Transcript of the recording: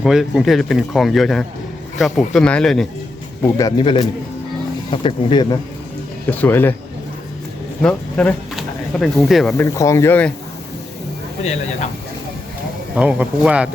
เพราะกรุงเทพจะเป็นคลองเยอะใช่ไหมก็ปลูกต้นไม้เลยนี่ ปลูกแบบนี้ไปเลยนี่ ถ้าเป็นกรุงเทพนะ จะสวยเลย เนอะใช่ไหมถ้าเป็นกรุงเทพแบบเป็นคลองเยอะไง ไม่ได้เราจะทำ เอาผู้ว่า